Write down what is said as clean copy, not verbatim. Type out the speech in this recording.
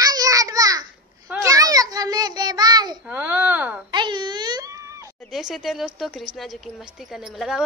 हाँ। देख सकते हैं दोस्तों, कृष्णा जी की मस्ती करने में लगा हुआ।